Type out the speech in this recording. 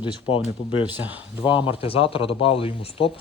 Десь впав, не побився. Два амортизатора, додали йому стоп.